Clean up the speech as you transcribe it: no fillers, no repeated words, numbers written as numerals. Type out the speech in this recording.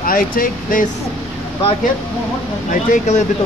I take this bucket, I take a little bit of